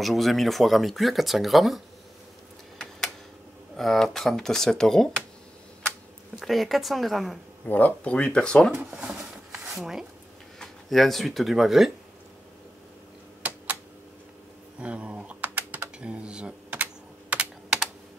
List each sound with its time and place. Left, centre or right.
0.0 s speech: centre
3.7 s speech: centre
6.4 s speech: centre
7.6 s speech: left
8.9 s a sound: centre
9.8 s speech: centre
14.8 s typing: right
16.0 s speech: centre
16.7 s computer keyboard: right